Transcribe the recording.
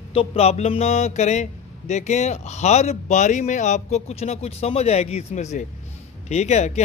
तो प्रॉब्लम ना करें। देखें, हर बारी में आपको कुछ ना कुछ समझ आएगी इसमें से, ठीक है कि।